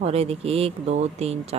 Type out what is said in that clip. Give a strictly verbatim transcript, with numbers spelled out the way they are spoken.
और ये देखिए एक दो तीन चार।